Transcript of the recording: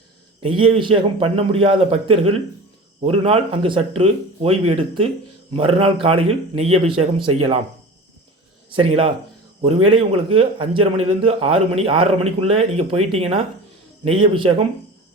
நெய் அபிஷேகம் பண்ண முடியாத பக்தர்கள் ஒரு நாள் அங்கு சற்று ஓய்வு எடுத்து மறுநாள் காலையில் நெய் அபிஷேகம் செய்யலாம். சரிங்களா? ஒருவேளை உங்களுக்கு 5:30 மணிலேருந்து 6 மணி 6:30 மணிக்குள்ளே நீங்கள் போயிட்டீங்கன்னா நெய் அபிஷேகம்.